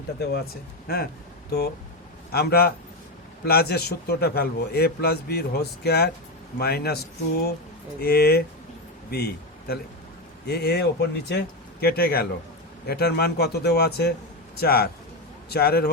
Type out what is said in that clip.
দেওয়া আছে। হ্যাঁ, তো আমরা প্লাসের সূত্রটা ফেলবো, এ প্লাস বির whole square minus 2ab। তাহলে এ এ ওপর নিচে কেটে গেল। এটার মান কত দেওয়া আছে? চার। চারের।